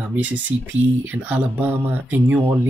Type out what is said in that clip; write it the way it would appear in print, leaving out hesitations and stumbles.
Mississippi and Alabama and New Orleans.